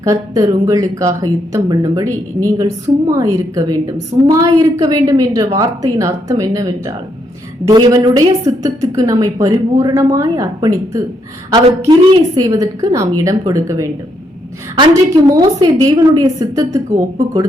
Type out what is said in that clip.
கர்த்தர் உங்களுக்காக யுத்தம் பண்ணும்படி நீங்கள் சும்மா இருக்க வேண்டும். சும்மா இருக்க வேண்டும் என்ற வார்த்தையின் அர்த்தம் என்னவென்றால், தேவனுடைய சித்தத்துக்கு நம்மை பரிபூரணமாய் அர்ப்பணித்து அவர் கிரியை செய்வதற்கு நாம் இடம் கொடுக்க வேண்டும். அன்றைக்கு மோசே தேவனுடைய சித்தத்துக்கு ஒப்பு.